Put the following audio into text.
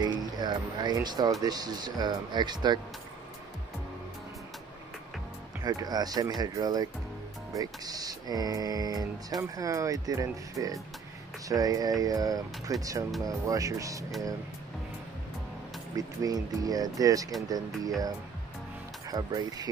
I installed this is Extech semi-hydraulic brakes, and somehow it didn't fit. So I put some washers between the disc and then the hub right here.